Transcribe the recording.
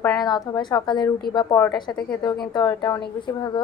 পারেন, অথবা সকালে রুটি বা পরোটার সাথে খেতেও কিন্তু এটা অনেক বেশি ভালো।